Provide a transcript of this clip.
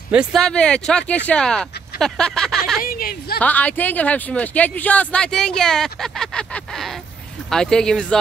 Mesut abi çok yaşa. Ayten yengeymiş lan. Ha, Ayten yengem hepşimiş. Geçmiş olsun Ayten yenge. Ayten yengemiz.